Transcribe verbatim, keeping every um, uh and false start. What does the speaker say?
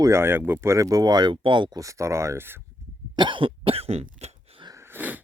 Я якби перебиваю палку, стараюсь.